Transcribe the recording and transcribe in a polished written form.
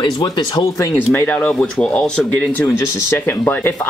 Is what this whole thing is made out of, which we'll also get into in just a second. But if